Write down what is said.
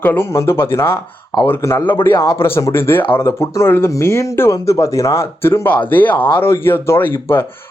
வந்து பார்த்தீங்கன்னா அவருக்கு நல்லபடியாக ஆப்ரேஷன் முடிந்து அவர் அந்த புற்றுநோயிலிருந்து மீண்டு வந்து பார்த்தீங்கன்னா திரும்ப அதே ஆரோக்கியத்தோடு இப்போ.